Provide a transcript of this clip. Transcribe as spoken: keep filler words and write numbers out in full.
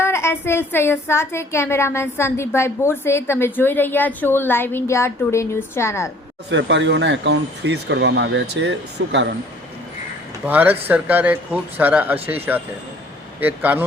SL Syed સાથે cameraman સંદીપભાઈ બોરસે. તમે જોઈ રહ્યા છો live India today news channel. વેપારીઓના account fridge કરવામાં આવ્યા છે, શું કારણ? ભારત સરકારે ખૂબ સારા આશય સાથે એક કાનૂન.